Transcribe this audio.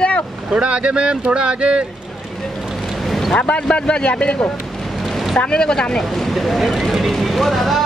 थोड़ा आगे मैम, थोड़ा आगे। हाँ बस बस बस, यहाँ पे देखो, सामने देखो, सामने।